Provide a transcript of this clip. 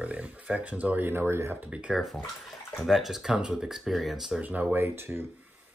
Where the imperfections are, you know where you have to be careful. And that just comes with experience. There's no way to